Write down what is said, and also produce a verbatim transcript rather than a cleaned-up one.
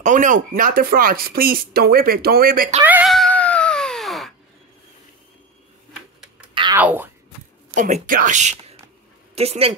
Oh no, not the frogs. Please, don't rip it, don't rip it. Ah! Ow! Oh my gosh! This